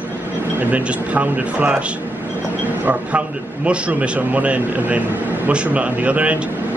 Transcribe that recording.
And then just pound it flat, or pound it, mushroom it on one end and then mushroom it on the other end.